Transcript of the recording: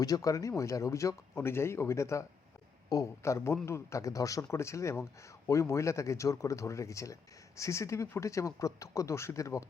অভিযোগ করেনি। মহিলার অভিযোগ অনুযায়ী অভিনেতা ও তার বন্ধু তাকে ধর্ষণ করেছিলেন এবং ওই মহিলা তাকে জোর করে ধরে রেখেছিলেন। সিসিটিভি ফুটেজ এবং প্রত্যক্ষদর্শীদের বক্তব্য।